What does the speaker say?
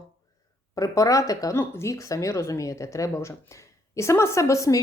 препаратика. Ну, вік, самі розумієте, треба вже. І сама з себе сміюся.